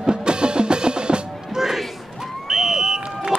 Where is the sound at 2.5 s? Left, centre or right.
Centre.